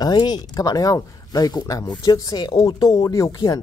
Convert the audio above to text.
Đấy, các bạn thấy không? Đây cũng là một chiếc xe ô tô điều khiển.